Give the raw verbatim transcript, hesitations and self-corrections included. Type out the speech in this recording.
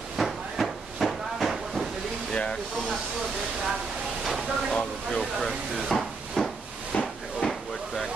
The axles, all the drill presses, the oak wood back.